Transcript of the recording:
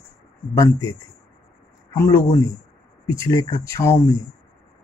बनते थे। हम लोगों ने पिछले कक्षाओं में।